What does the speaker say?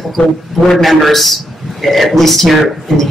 Typical board members, at least here in the